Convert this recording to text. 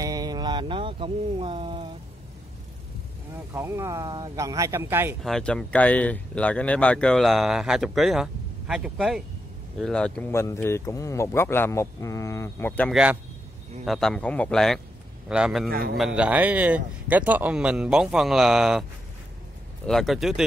Là nó cũng khoảng gần 200 cây. 200 cây là cái nấy ba kêu là 20 kg hả? 20 kg. Vậy là trung bình thì cũng một gốc là 100 gram, là tầm khoảng một lạng. Là mình rải kết thúc mình bón phân là coi trước tiên.